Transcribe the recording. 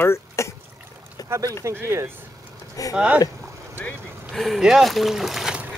How big you think he is? Huh? Yeah.